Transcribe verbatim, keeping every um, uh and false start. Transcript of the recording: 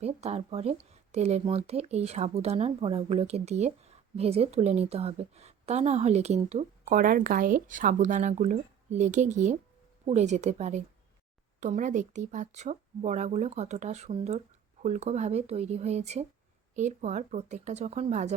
তারপরে তেলের মধ্যে এই সাবুদানার বড়াগুলোকে দিয়ে ভেজে তুলে নিতে হবে। তা না হলে কিন্তু কড়ার গায়ে সাবুদানাগুলো লেগে গিয়ে পুড়ে যেতে পারে। তোমরা দেখতেই পাচ্ছ বড়াগুলো কতটা সুন্দর ফুলকোভাবে তৈরি হয়েছে। এরপর প্রত্যেকটা যখন ভাজা।